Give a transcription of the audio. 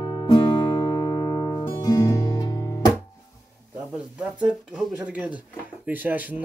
That's it. I hope you had a good wee session.